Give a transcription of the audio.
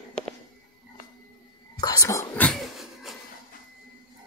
Cosmo.